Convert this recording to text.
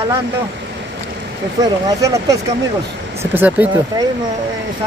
Jalando, se fueron a hacer la pesca, amigos. Se sapito. Traímos.